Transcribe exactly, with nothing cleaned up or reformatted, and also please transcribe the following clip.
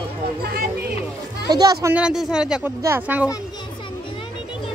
ଏ ଯା, ସଞ୍ଜନା ଦିଦି ସାଙ୍ଗରେ ଯା, ଯା ସାଙ୍ଗ।